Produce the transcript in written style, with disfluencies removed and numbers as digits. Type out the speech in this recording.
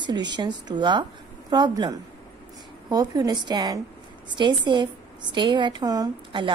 Solutions to a problem. Hope you understand. Stay safe, stay at home. Allah.